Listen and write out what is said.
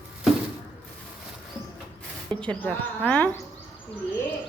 வச்சிடுறா. ஆ. இல்லையே.